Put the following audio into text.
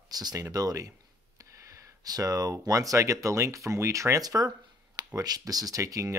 sustainability. So once I get the link from WeTransfer, which this is taking